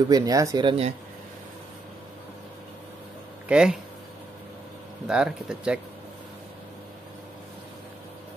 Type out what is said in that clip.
Hidupin ya sirennya. Oke. Bentar kita cek.